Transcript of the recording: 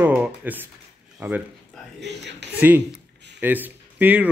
A ver. Sí, Spiro.